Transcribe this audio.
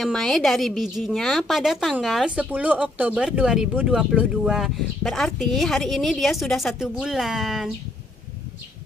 Menyemai dari bijinya pada tanggal 10 Oktober 2022. Berarti hari ini dia sudah 1 bulan.